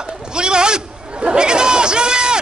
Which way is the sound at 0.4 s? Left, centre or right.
Right.